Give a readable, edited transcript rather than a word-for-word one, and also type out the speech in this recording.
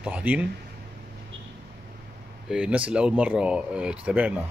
المضطهدين. الناس اللي أول مرة تتابعنا.